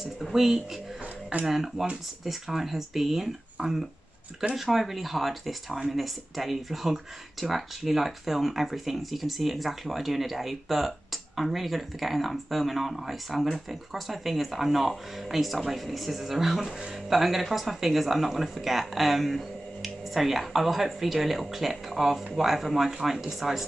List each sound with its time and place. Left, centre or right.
0.0 s speech: centre
3.6 s speech: centre
4.6 s speech: centre